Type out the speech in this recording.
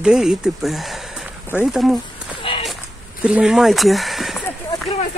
И т.п. Поэтому принимайте.